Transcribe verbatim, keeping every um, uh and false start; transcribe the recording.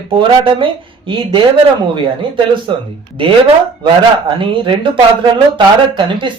పోరాటమే ఈ దేవర మూవీ అని తెలుస్తోంది. దేవ, వర అని రెండు పాత్రల్లో తారక్ కనిపిస్తారు.